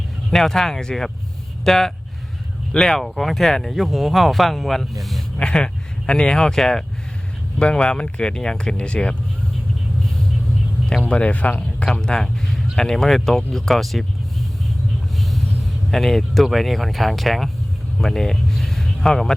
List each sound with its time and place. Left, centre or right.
0.3 s speech: centre
5.4 s speech: centre
11.0 s speech: centre
11.9 s speech: centre